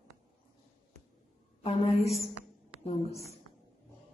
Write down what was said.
Palmaris longus.